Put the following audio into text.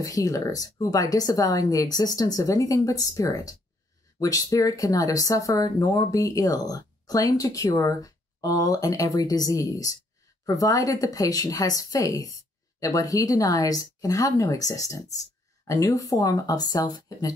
Healers, who by disavowing the existence of anything but spirit, which spirit can neither suffer nor be ill, claim to cure all and every disease, provided the patient has faith that what he denies can have no existence, a new form of self-hypnotism.